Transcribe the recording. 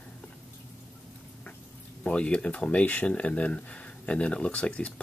Well, you get inflammation, and then it looks like these